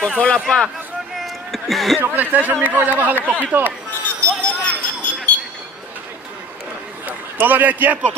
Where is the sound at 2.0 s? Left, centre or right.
Right.